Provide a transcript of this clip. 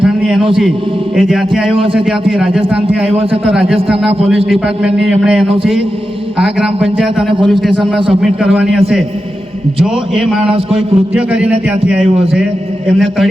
રહેઠાણની NOC, એ જ્યાંથી આવ્યો હશે ત્યાંથી, રાજસ્થાનથી આવ્યો હશે તો રાજસ્થાનના પોલીસ ડિપાર્ટમેન્ટની એમણે એનઓસી આ ગ્રામ પંચાયત અને પોલીસ સ્ટેશનમાં સબમિટ કરવાની હશે. જો એ માણસ કોઈ કૃત્ય કરીને ત્યાંથી આવ્યો હશે, એમને તડી